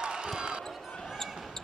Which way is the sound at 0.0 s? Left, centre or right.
Right.